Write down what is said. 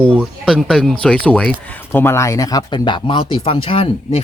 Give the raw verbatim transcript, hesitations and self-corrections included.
ตึงๆ สวยๆ พวงมาลัยนะครับ เป็นแบบ multifunction นี่